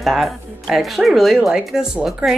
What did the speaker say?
That. I actually really like this look right